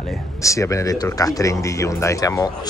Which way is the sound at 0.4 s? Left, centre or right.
Centre.